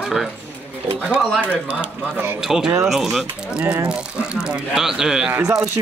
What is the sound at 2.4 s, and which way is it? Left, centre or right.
Speech, centre.